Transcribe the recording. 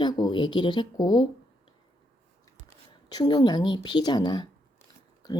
라고 얘기를 했고 충격량이 P잖아.